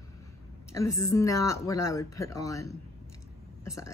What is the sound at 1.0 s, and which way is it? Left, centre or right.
Speech, centre.